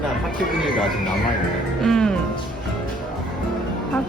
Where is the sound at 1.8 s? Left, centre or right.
Centre.